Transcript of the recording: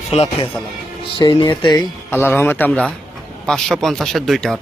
Solar থেকে চালাবো। সেই নিয়েতেই আল্লাহর রহমতে আমরা 550-এর দুইটা।